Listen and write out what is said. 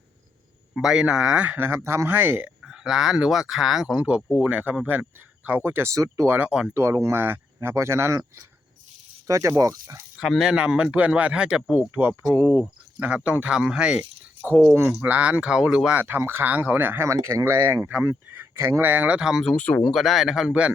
ใบหนานะครับทำให้ร้านหรือว่าค้างของถั่วพูเนี่ยครับเพื่อนๆเขาก็จะทรุดตัวและอ่อนตัวลงมานะครับเพราะฉะนั้น ก็จะบอกคำแนะนำเพื่อนๆว่าถ้าจะปลูกถั่วพลูนะครับ ต้องทำให้โครงร้านเขาหรือว่าทำค้างเขาเนี่ยให้มันแข็งแรงทำแข็งแรงแล้วทำสูงๆก็ได้นะครับเพื่อน